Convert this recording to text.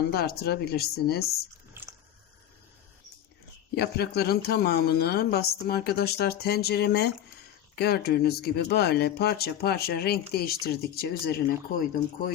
Da artırabilirsiniz. Yaprakların tamamını bastım arkadaşlar tencereme. Gördüğünüz gibi böyle parça parça renk değiştirdikçe üzerine koydum.